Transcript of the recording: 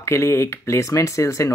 आपके लिए एक प्लेसमेंट सेल से।